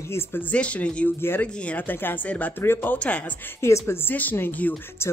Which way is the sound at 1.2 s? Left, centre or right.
Left.